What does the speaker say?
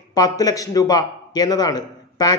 10 ലക്ഷം രൂപ എന്നതാണ്.